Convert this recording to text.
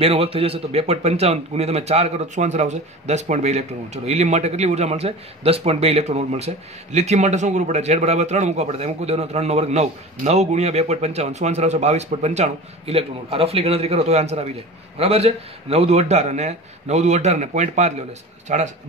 બેનો વર્ગ થઈ જશે, તો 2.55 ગુણ્યા તમે 4 કરો તો શું આન્સર આવશે? 10.2 electron volt. ચલો, હિલિયમ માટે કેટલી ઉર્જા મળશે? 10.2 ઇલેક્ટ્રોન વોલ્ટ મળશે. લિથિયમ માટે શું કરવું પડે? ઝેડ બરાબર 3 મૂકવા પડે. મૂકી દેવાનો, 3નો વર્ગ 9, 9 ગુણ્યા 2.55, શું આન્સર આવશે? 22.95 electron volt. આ રફલી ગણતરી કરો તો આન્સર આવી જાય, બરાબર છે? 9 દુ 18 અને 9 દુ 18 ને 0.5 લ્યો, સાડા.